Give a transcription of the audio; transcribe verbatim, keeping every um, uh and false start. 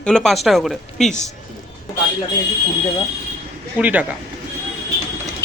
এগুলো পাঁচ টাকা করে পিস। কাঠি লাঠি আছে কুড়ি টাকা। কুড়ি টাকা।